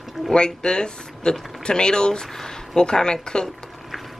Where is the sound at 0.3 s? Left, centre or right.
Left.